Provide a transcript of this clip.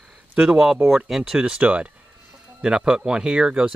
Through the wallboard into the stud. Then I put one here, goes